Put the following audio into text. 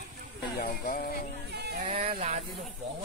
要个。哎，那就是。